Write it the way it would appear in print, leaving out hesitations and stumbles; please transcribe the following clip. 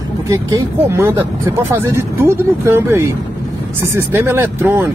Porque quem comanda, você pode fazer de tudo no câmbio aí. Se sistema eletrônico.